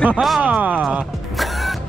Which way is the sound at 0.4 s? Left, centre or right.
Right.